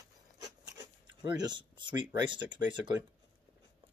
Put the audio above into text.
Really just sweet rice sticks, basically.